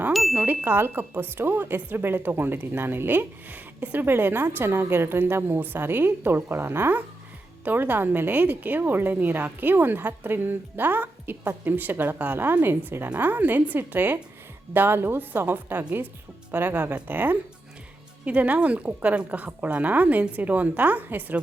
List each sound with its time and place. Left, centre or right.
0.1 s music: centre
0.4 s a woman's voice: right